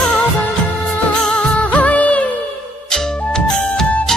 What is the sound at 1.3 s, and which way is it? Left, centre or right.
Music of bollywood, left.